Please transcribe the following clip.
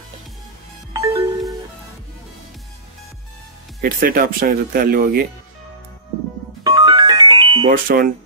Headset option ಇರುತ್ತೆ, ಅಲ್ಲಿ ಹೋಗಿ ಬೋಟ್ ಸ್ಟೋನ್.